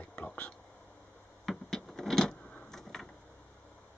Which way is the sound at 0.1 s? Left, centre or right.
Left.